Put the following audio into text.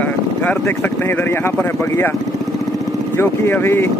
घर देख सकते हैं इधर, यहाँ पर है बगिया, जो कि अभी।